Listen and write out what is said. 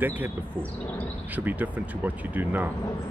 Decade before should be different to what you do now.